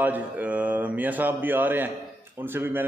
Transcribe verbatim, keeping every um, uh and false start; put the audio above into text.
आज मियाँ साहब भी आ रहे हैं, उनसे भी मैंने।